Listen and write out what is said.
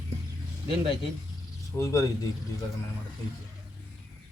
দিন ভাই, দিন। ওইবারই দিই, দুই জায়গা নাই আমার এই যে।